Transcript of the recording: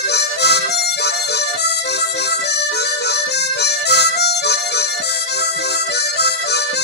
(no speech)